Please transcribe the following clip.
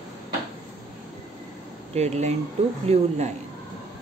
Red line to blue line.